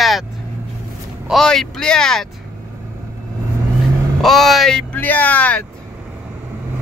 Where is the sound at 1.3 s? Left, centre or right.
Centre.